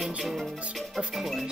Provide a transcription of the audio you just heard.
Rules, of course.